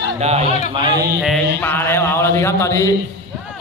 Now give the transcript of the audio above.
ได้ไหมแทงมาแล้วเอาแล้วสิครับตอนนี้